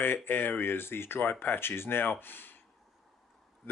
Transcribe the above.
Areas, these dry patches. Now, the